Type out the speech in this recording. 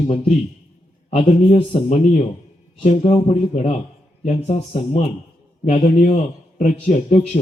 मंत्री आदरणीय सन्माननीय शंकरराव पाटील गडाख यांचा सन्मान मी आदरणीय ट्रस्टचे अध्यक्ष.